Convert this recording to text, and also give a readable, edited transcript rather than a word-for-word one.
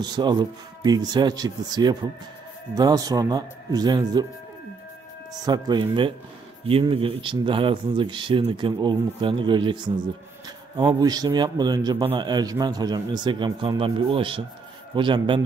Alıp bilgisayar çıktısı yapıp daha sonra üzerinizde saklayın ve 20 gün içinde hayatınızdaki şirinliklerin olumluluklarını göreceksinizdir. Ama bu işlemi yapmadan önce bana Ercüment Hocam Instagram kanalından bir ulaşın. Hocam ben